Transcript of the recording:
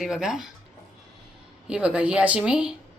ही बघा, ही बघा, ही अशी मी.